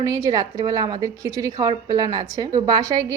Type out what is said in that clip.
যে রাত্রেবেলা আমাদের খিচুড়ি খাওয়ার প্ল্যান আছে। তো বাসায় গিয়ে।